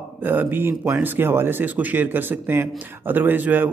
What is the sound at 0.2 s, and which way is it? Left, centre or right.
Speech, right.